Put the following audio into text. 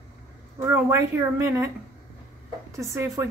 We're going to wait here a minute to see if we